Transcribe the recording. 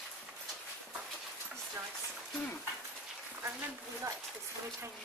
This is nice. I remember we liked this when we came.